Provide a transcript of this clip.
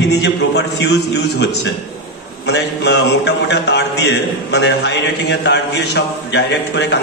যে proper fuse use হচ্ছে, মানে মোটা মোটা তার দিয়ে, মানে হাই রেটিং এর তার দিয়ে সব ডাইরেক্ট করে।